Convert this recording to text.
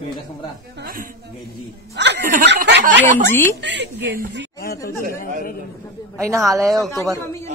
ꯒꯦꯟꯖꯤ? ꯒꯦꯟꯖꯤ꯫ ꯑꯩꯅ ꯍꯥꯜꯂꯦ ꯑꯣꯛꯇꯣꯕꯔ꯫